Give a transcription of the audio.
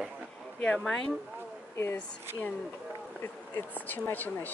Yeah, mine is in, it's too much in the